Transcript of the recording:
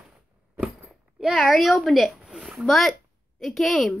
Yeah, I already opened it, but it came.